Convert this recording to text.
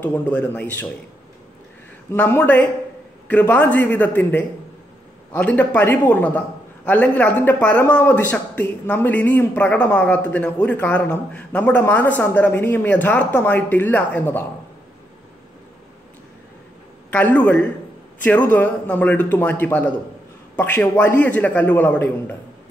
കൊണ്ടുവരുന്ന ഈശോയെ. നമ്മുടെ കൃപാജീവിതത്തിന്റെ അതിന്റെ പരിപൂർണത അല്ലെങ്കിൽ അതിന്റെ പരമാവധി ശക്തി നമ്മിൽ ഇനിയും പ്രകടമാകാത്തതിന് ഒരു കാരണം നമ്മുടെ മാനസാന്തരം ഇനിയും യഥാർത്ഥമായിട്ടില്ല എന്നതാണ്. കല്ലുകൾ ചെറുത് നമ്മൾ എടുത്തു മാറ്റി പലതും, പക്ഷേ വലിയ ചില കല്ലുകൾ അവിടെയുണ്ട്.